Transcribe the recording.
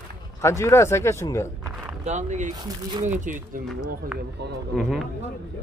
Qancha yurasiz aka shunga? Dandiga 220 gacha yutdim, Vohaga, Buxoroga.